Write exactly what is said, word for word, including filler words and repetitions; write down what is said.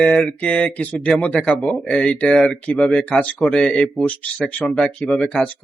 কে কিছু ডেমো দেখাবো, এইটার কিভাবে কাজ করে, এই পোস্ট সেকশনটা কিভাবে কাজ।